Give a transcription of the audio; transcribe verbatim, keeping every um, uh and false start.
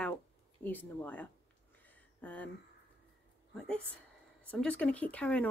Out using the wire, um, like this. So I'm just going to keep carrying on.